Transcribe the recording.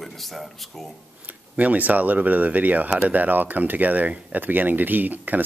Witness that. It was cool. We only saw a little bit of the video. How did that all come together at the beginning? Did he kind of